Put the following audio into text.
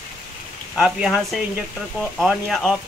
आप यहाँ से इंजेक्टर को ऑन या ऑफ।